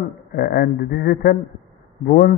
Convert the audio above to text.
and digital bones.